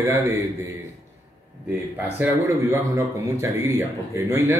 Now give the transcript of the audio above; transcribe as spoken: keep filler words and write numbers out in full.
Edad de, de, de para ser abuelo, vivámoslo con mucha alegría, porque no hay nada.